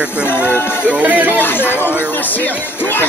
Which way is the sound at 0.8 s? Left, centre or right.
Right.